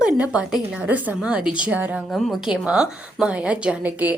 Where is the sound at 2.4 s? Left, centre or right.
Centre.